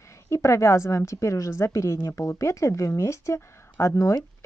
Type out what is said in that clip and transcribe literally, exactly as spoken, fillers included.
И провязываем теперь уже за передние полупетли две вместе одной.